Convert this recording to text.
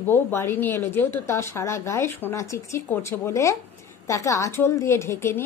বউ বাড়ি নিয়ে এলো। যেহেতু তার সারা গায়ে সোনা চিকচিক করছে বলে তাকে আঁচল দিয়ে ঢেকে নিয়ে।